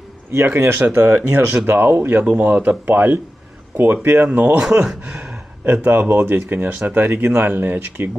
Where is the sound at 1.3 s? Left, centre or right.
Right.